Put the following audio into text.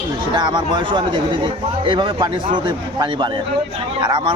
সেটা আমার বয়সেও আমি দেখিনি যে এইভাবে পানির স্রোতে পানি বাড়ে আর কি। আর আমার।